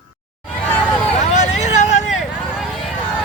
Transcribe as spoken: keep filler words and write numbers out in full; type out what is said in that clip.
రావాలి, రావాలి.